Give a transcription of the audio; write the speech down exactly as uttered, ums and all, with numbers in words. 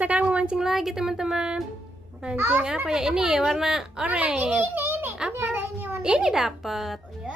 Sekarang mau mancing lagi teman-teman. Mancing apa ya? Ini warna orange. Ini, ini, ini. Apa? Ini ada ini warna. Ini dapat. Oh, iya.